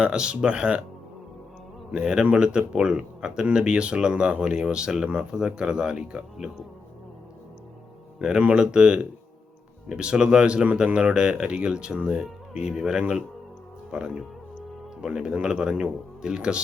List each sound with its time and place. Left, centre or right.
0.0 s speech: right
1.9 s speech: right
8.2 s speech: right